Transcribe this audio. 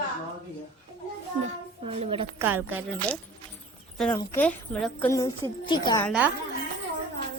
നമ്മളിവിടൊക്കെ ആൾക്കാരുണ്ട്. അപ്പൊ നമുക്ക് ഇവിടെ ഒന്ന് ചുറ്റി കാണാം.